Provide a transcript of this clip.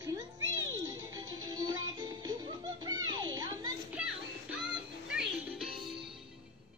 To Z. Let's hooray on the count of three.